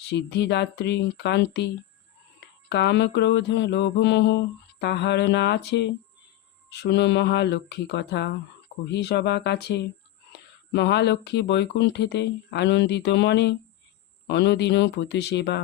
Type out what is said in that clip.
সিদ্ধিদাত্রী কান্তি। কাম ক্রোধ লোভ মোহ তাহার না আছে, শুনো মহালক্ষ্মী কথা কহি সবা কাছে। মহালক্ষ্মী বৈকুণ্ঠেতে আনন্দিত মনে, অনুদিন পতি সেবা।